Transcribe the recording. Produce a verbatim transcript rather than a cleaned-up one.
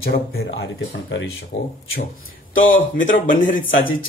ઝડપભેર આ રીતે પણ કરી શકો છો. તો મિત્રો, બંને રીત સાચી.